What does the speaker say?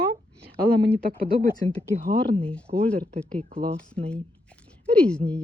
Але мені так подобається, він такий гарний, колір такий класний. Різні.